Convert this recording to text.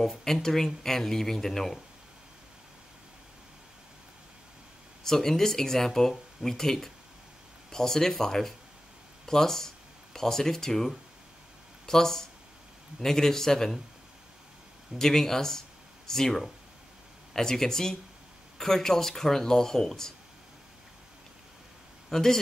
Both entering and leaving the node. So in this example, we take positive 5 plus positive 2 plus negative 7, giving us 0. As you can see, Kirchhoff's current law holds. Now this